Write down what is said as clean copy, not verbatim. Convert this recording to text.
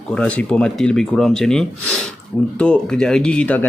Korang simpul mati lebih kurang macam ni. Untuk kejap lagi kita akan